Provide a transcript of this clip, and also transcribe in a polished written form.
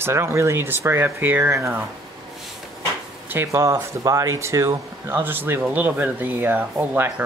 So I don't really need to spray up here, and I'll tape off the body too. And I'll just leave a little bit of the old lacquer.